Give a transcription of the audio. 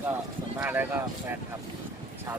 ก็ส่วนมากแล้วก็แฟนคลับ ชาว